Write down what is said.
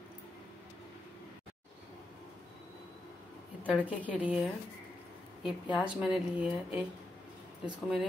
ये तड़के के लिए है। ये प्याज मैंने ली है एक, जिसको मैंने।